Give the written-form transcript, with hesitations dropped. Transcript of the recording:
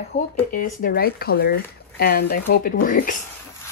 I hope it is the right color and I hope it works.